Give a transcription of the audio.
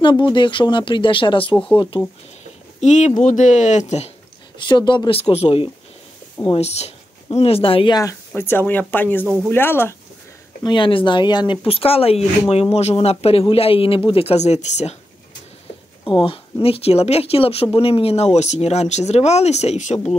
Буде, якщо вона прийде ще раз в охоту. І буде те, все добре з козою. Ось. Ну, не знаю, я, оця моя пані знову гуляла. Ну, я не знаю, я не пускала її, думаю, може, вона перегуляє і не буде казитися. О, не хотіла б. Я хотіла б, щоб вони мені на осінь раніше зривалися і все було.